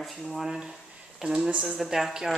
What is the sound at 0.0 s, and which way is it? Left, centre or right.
Speech, centre.